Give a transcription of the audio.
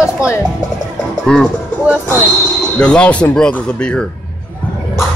Else playing? Who else playing? The Lawson brothers will be here.